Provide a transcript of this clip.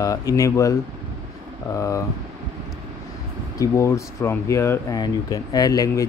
enable keyboards from here, and you can add language.